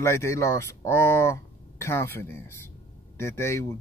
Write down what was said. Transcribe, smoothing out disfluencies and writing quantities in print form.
Like they lost all confidence that they were.